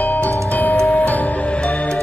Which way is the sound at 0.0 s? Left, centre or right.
Left.